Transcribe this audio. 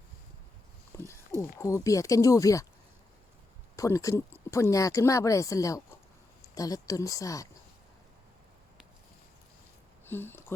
โอ้โห เบียดกันอยู่พี้ล่ะ พ้นขึ้น พ้นหญ้าขึ้นมาบ่ได้ซั่นแล้ว แต่ละต้นสาด